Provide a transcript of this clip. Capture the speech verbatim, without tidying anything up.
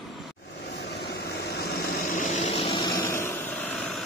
(no speech)